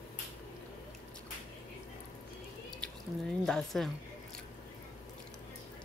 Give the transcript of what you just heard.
났어요.